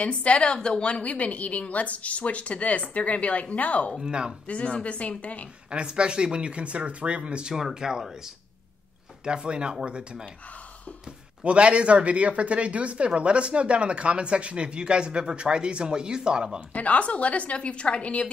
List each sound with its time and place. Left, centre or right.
0.0 s a woman's voice: left
4.0 s speech: centre
4.5 s a woman's voice: left
5.7 s speech: right
7.7 s speech: centre
9.2 s speech: right
16.7 s a woman's voice: left